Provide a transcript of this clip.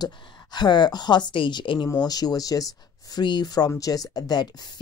her hostage anymore. She was just free from just that